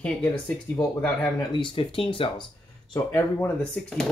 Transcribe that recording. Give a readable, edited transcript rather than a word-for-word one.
Can't get a 60 volt without having at least 15 cells. So every one of the 60